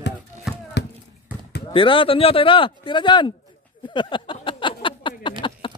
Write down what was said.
Tira, Tonyo, tira! Tira dyan!